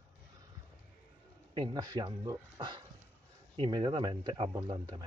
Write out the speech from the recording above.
E innaffiando immediatamente abbondantemente.